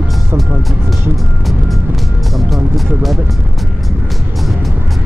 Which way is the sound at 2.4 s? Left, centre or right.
Centre.